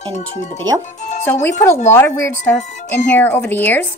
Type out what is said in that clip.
into the video. So we put a lot of weird stuff in here over the years.